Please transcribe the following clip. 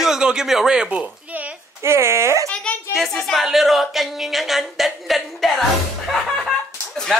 You was gonna give me a Red Bull. Yes. Yes. And then Jay this is my little. Now.